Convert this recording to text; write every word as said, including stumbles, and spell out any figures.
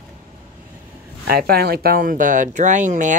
I finally found the drying mat.